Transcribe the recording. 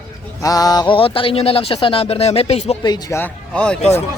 Kukontakin nyo na lang siya sa number na yun. May Facebook page ka? Oh, ito.